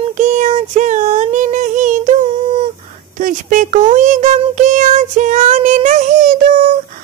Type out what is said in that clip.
की आँच आने नहीं दूँ, तुझ पे कोई गम की आँच आने नहीं दूँ।